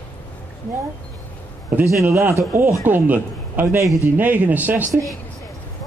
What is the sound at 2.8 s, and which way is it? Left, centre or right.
A man's voice, right.